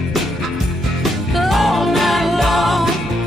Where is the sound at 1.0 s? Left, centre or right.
Centre.